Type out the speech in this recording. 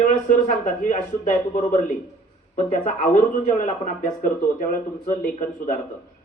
वेळेला सर सांगतात ही अशुद्ध आहे, तू बरोबर लिही, पण त्याचा आवर्जून ज्या वेळेला आपण अभ्यास करतो त्यावेळेला तुमचं लेखन सुधारतं.